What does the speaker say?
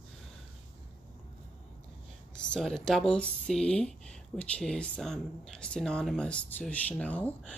So the double C, which is synonymous to Chanel.